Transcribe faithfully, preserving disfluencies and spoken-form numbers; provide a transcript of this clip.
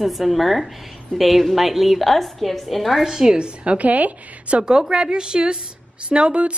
And Myrrh, they might leave us gifts in our shoes, okay? So go grab your shoes, snow boots.